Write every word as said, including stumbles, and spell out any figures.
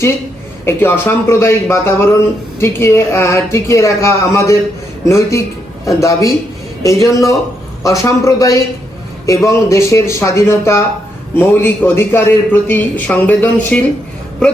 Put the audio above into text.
একটি অসাম্প্রদায়িক বাতাবরণ টিকিয়ে টিকিয়ে রাখা আমাদের নৈতিক দাবি। এই জন্য অসাম্প্রদায়িক এবং দেশের স্বাধীনতা, মৌলিক অধিকারের প্রতি সংবেদনশীল।